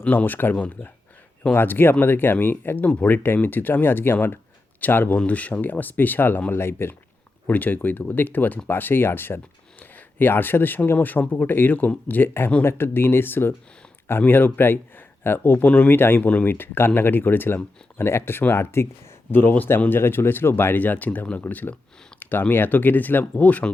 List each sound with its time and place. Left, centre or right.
0.0 s speech: left
1.5 s speech: left
2.8 s speech: left
3.2 s speech: left
5.1 s speech: left
7.4 s speech: left
19.3 s speech: left
20.7 s speech: left